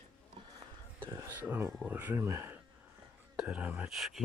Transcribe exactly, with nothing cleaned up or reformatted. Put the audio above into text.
Teraz obłożymy te rameczki.